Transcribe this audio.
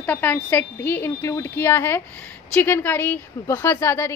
Pant set भी include किया है। चिकनकारी बहुत ज़्यादा।